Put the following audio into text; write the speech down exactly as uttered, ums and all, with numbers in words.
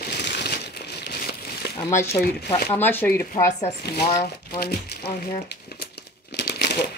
I might show you the pro I might show you the process tomorrow on on here.